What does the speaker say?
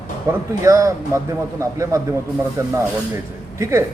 परंतु या माध्यमातून, आपल्या माध्यमातून मला त्यांना आव्हान द्यायचं आहे. ठीक आहे.